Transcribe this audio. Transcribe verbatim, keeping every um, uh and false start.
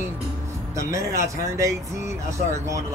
The minute I turned eighteen, I started going to